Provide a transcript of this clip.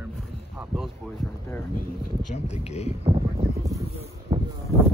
Pop those boys right there. I mean, you can jump the gate.